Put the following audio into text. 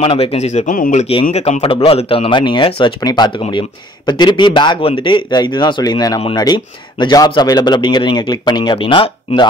Vacancies இருக்கும். உங்களுக்கு எங்கே கம்ஃபர்டபுளோ அதுக்கு தகுந்த மாதிரி நீங்கள் சர்ச் பண்ணி பார்த்துக்க முடியும். இப்போ திருப்பி பேக் வந்துட்டு இதுதான் சொல்லியிருந்தேன் நான் முன்னாடி, இந்த ஜாப்ஸ் அவைலபிள் அப்படிங்கிறத நீங்கள் கிளிக் பண்ணீங்க அப்படின்னா இந்த